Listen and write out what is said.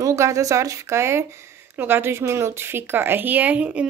No lugar das horas fica E, no lugar dos minutos fica RR e